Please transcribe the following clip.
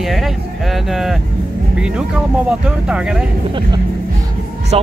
Hè. En het begint ook allemaal wat door te hangen, hè.